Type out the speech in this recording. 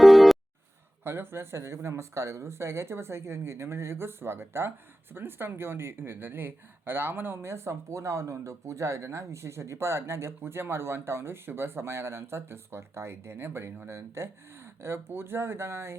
Hello friends, ಎಲ್ಲರಿಗೂ ನಮಸ್ಕಾರಗಳು. ಸೈಗೈಚ ಬಸೈಕಿರನ್ಗೆ ನಿಮ್ಮೆಲ್ಲರಿಗೂ ಸ್ವಾಗತ. ಫ್ರೆಂಡ್ಸ್, ನಮಗೆ ಒಂದು ಇದರಲ್ಲಿ ರಾಮನವಮಿಯ ಸಂಪೂರ್ಣ ಒಂದು ಪೂಜಾ ವಿಧಾನ, ವಿಶೇಷ ದೀಪಾರಾಧನೆಗೆ ಪೂಜೆ ಮಾಡುವಂಥ ಒಂದು ಶುಭ ಸಮಯಗಳಂತ ತಿಳಿಸ್ಕೊಡ್ತಾ ಇದ್ದೇನೆ. ಬರೀ ನೋಡೋದಂತೆ. ಪೂಜಾ ವಿಧಾನ.